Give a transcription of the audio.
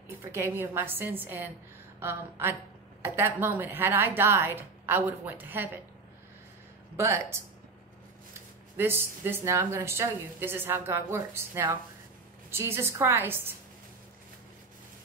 He forgave me of my sins, and at that moment, had I died, I would have went to heaven. But this now I'm going to show you, this is how God works. Now, Jesus Christ